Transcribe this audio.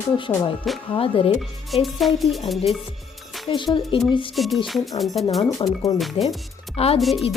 ಸಂತೋಷವಾಯಿತು. ಆದರೆ SIT ಅಂದರೆ ಸ್ಪೆಷಲ್ ಇನ್ವೆಸ್ಟಿಗೇಷನ್ ಅಂತ ನಾನು ಅಂದ್ಕೊಂಡಿದ್ದೆ. ಆದರೆ ಇದು.